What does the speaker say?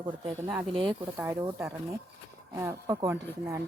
കൊടുത്തേക്കുന്നത്. അതിലേ കൂടെ താഴോട്ടിറങ്ങി പൊയ്ക്കൊണ്ടിരിക്കുന്നതാണ്.